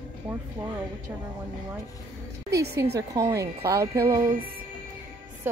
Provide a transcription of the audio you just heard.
Or floral, whichever one you like. These things are calling cloud pillows.